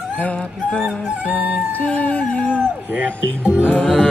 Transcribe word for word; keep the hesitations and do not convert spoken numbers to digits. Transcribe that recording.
Happy birthday to you. Happy birthday.